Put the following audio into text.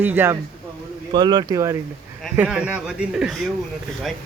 જામ પલોઠી વાળીને. ના ના, બધી દેવું નથી ભાઈ.